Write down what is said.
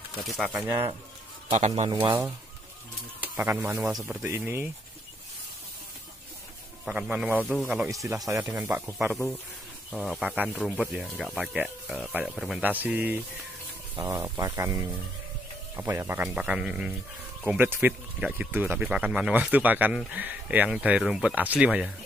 Jadi pakannya pakan manual seperti ini. Pakan manual tuh kalau istilah saya dengan Pak Gofar tuh pakan rumput ya, nggak pakai kayak fermentasi, pakan apa ya, pakan komplit fit, nggak gitu. Tapi pakan manual tuh pakan yang dari rumput asli Mas ya.